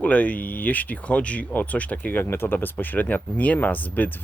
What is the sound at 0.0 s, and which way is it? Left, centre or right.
Speech, left.